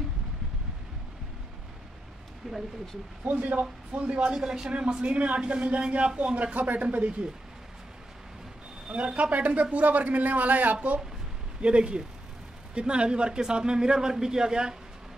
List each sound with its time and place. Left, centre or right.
2.4 s speech: centre
3.3 s a man's voice: right
4.5 s a man's voice: centre; by 7.2 s right
8.9 s a man's voice: right
11.6 s a man's voice: right